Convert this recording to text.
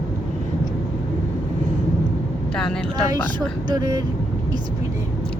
টানেলটা 70-এর স্পিডে।